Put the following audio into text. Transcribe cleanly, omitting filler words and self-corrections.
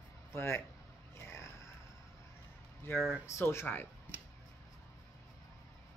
But yeah, your soul tribe.